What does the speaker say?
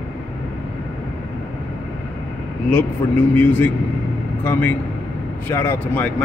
Look for new music coming. Shout out to Mike.